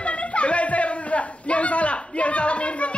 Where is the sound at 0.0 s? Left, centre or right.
Left.